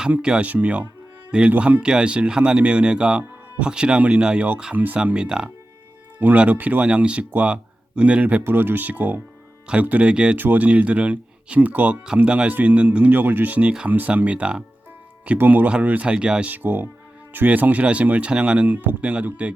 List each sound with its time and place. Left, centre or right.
0.2 s speech: centre
5.1 s speech: centre
8.4 s speech: right; by 10.3 s centre
10.3 s speech: right
15.4 s speech: right
16.5 s speech: right